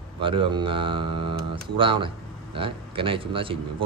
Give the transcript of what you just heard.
Và đường surround này. Đấy, cái này chúng ta chỉnh.